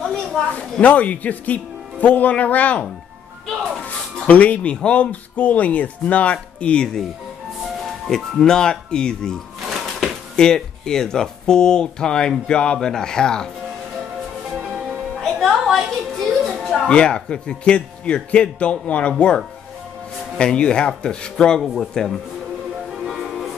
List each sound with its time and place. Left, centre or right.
0.0 s a sound: centre
0.6 s speech: left
3.8 s speech: left
8.1 s speech: centre
9.7 s music: centre
10.3 s speech: centre
15.2 s music: centre
16.9 s speech: centre
21.5 s a man's voice: centre
23.0 s music: centre